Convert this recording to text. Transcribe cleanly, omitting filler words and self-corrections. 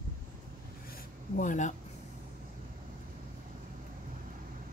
Voilà.